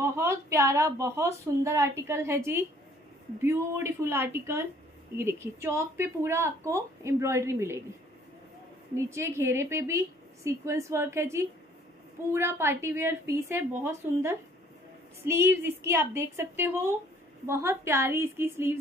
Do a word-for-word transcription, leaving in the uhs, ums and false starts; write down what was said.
बहुत प्यारा, बहुत सुंदर आर्टिकल है जी, ब्यूटीफुल आर्टिकल। ये देखिए चौक पे पूरा आपको एम्ब्रॉयडरी मिलेगी, नीचे घेरे पे भी सीक्वेंस वर्क है जी। पूरा party wear piece है, बहुत सुंदर। स्लीव्स इसकी आप देख सकते हो, बहुत प्यारी इसकी स्लीव्स।